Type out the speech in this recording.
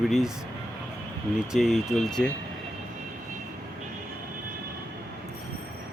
Bridge নিচে এই চলছে।